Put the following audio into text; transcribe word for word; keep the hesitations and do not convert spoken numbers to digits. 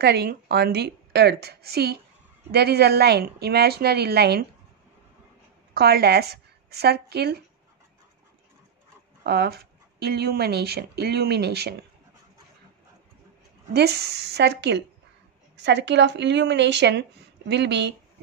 On the earth. See, there is a line, imaginary line called as circle of illumination. Illumination. This circle, circle of illumination will be